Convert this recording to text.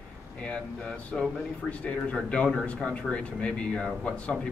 And so many Free Staters are donors, contrary to maybe what some people